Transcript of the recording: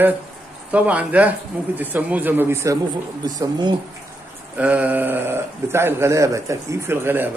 طبعا ده ممكن تسموه زي ما بيسموه بتاع الغلابة، تكييف الغلابة.